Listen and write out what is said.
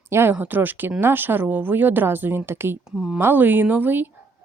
Я його трошки нашаровую, одразу він такий малиновий.